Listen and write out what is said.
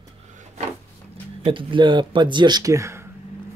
Это для поддержки.